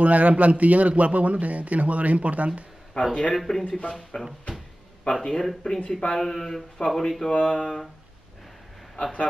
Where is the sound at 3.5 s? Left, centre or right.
Centre.